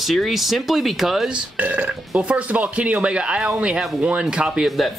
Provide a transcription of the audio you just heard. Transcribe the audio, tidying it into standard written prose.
Series simply because, well, first of all, Kenny Omega, I only have one copy of that